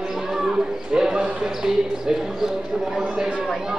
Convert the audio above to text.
Numéro 2, Erwan Ferté qui se retrouve en retrait néanmoins.